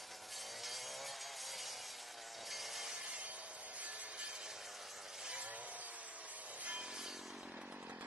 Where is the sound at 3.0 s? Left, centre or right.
Right.